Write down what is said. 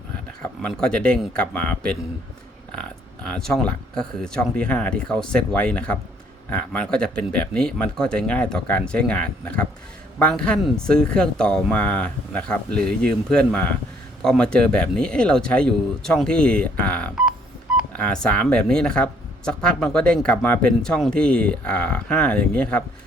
นะครับมันก็จะเด้งกลับมาเป็น ช่องหลักก็คือช่องที่ 5 ที่เขาเซตไว้นะครับมันก็จะเป็นแบบนี้มันก็จะง่ายต่อการใช้งานนะครับ บางท่านซื้อเครื่องต่อมานะครับ หรือยืมเพื่อนมาพอมาเจอแบบนี้เอ้เราใช้อยู่ช่องที่3แบบนี้นะครับ สักพักมันก็เด้งกลับมาเป็นช่องที่5อย่างนี้ครับ